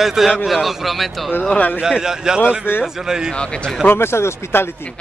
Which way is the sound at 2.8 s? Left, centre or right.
Centre.